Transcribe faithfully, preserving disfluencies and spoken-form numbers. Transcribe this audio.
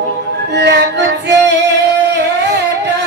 ଲାଗୁଛେ।